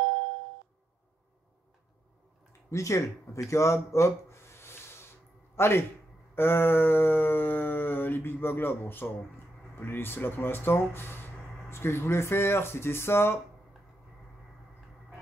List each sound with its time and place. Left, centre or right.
2.7 s speech: left
6.3 s a sound: left
11.7 s speech: left